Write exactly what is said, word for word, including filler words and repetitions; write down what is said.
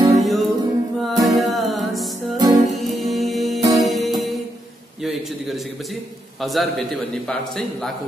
यो माया सरी। यो एकचोटि गरिसकेपछि हजार भेटे भन्ने पार्ट चाहिँ लाखौँ।